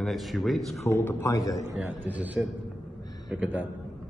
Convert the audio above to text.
The next few weeks called the Pygate. Yeah, this is it. Look at that.